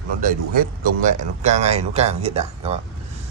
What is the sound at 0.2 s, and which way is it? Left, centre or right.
Speech, right.